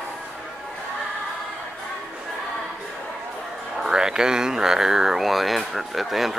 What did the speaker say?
A raccoon right here at one of the entrance. At the entrance.